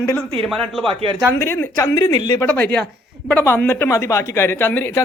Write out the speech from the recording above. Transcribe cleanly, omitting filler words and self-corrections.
രണ്ടിലും തീരുമാനമായിട്ടുള്ള ബാക്കി കാര്യം. ചന്ദ്രി ചന്ദ്രി നില്ല്, ഇവിടെ വരിക, ഇവിടെ വന്നിട്ട് മതി ബാക്കി കാര്യം. ചന്ദ്രി.